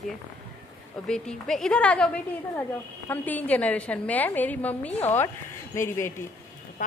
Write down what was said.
और बेटी इधर आ जाओ, बेटी इधर आ जाओ। हम तीन जनरेशन, मैं, मेरी मम्मी और मेरी बेटी।